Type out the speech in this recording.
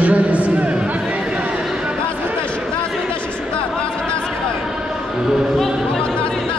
Таз вытащи, таз вытащи сюда, таз вытаскивай. Вова, таз.